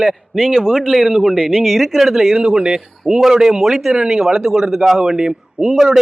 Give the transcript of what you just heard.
நீங்க வீட்டில் இருந்து கொண்டே, நீங்க இருக்கிற இடத்துல இருந்து கொண்டே உங்களுடைய மொழித்திறனை நீங்க வளர்த்துக் கொள்றதுக்காக வேண்டியும் உங்களுடைய